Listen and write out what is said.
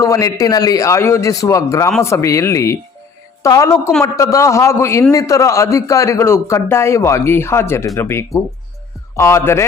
ನಿಟ್ಟಿನಲ್ಲಿ ಆಯೋಜಿಸುವ ಗ್ರಾಮ ಸಭೆಯಲ್ಲಿ ತಾಲೂಕು ಮಟ್ಟದ ಹಾಗೂ ಇನ್ನಿತರ ಅಧಿಕಾರಿಗಳು ಕಡ್ಡಾಯವಾಗಿ ಹಾಜರಿರಬೇಕು. ಆದರೆ